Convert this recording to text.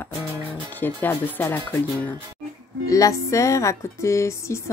qui était adossée à la colline. La serre a coûté 600